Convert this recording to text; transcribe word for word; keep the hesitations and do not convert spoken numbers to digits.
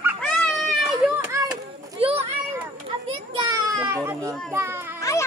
Ah, you are, you are a bit guy. A bit guy.